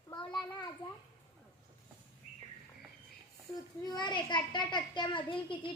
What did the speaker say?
मौलाना आझाद. पृथ्वीवर 71 टक्क्यामधील किती?